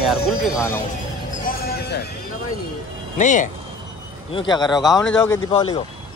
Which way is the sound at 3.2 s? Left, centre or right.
Left.